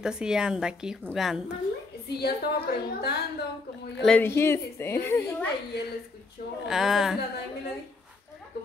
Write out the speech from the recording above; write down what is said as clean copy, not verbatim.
Sí anda aquí jugando. Sí, ya estaba preguntando, como yo ¿Le dijiste? Yo dije y él escuchó. Ah. No sé si la Noemi le dijo.